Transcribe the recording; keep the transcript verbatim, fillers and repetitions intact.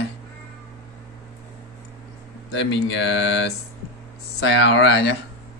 Đây mình uh, sign out ra nhé.